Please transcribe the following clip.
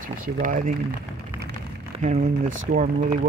You're surviving and handling the storm really well.